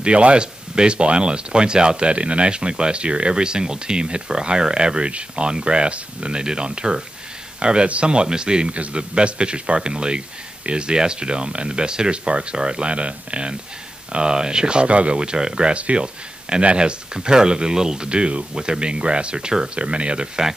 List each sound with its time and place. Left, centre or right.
0.0 s a man's voice: right
19.7 s a man's voice: right